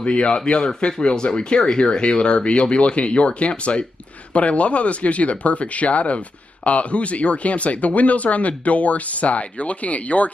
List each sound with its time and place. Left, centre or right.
0.0 s speech: left